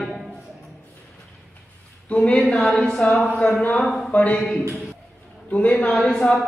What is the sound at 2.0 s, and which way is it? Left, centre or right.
Speech, centre.